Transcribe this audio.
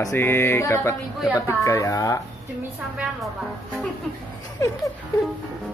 Asik, dapat 3 ya. Demi sampean loh, Pak.